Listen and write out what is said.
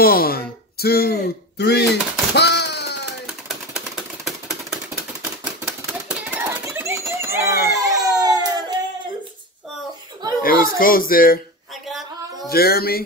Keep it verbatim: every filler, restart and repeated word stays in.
One, two, three, pie! I'm gonna get you, yes! Oh, It was close there. I got Jeremy.